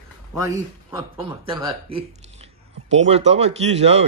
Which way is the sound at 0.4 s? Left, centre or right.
Centre.